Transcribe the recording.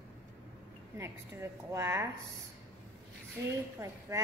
Next to the glass. See, like that.